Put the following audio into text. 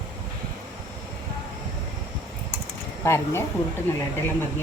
பாருங்கள், உருட்டுன லட்டெல்லாம் பாருங்கள்.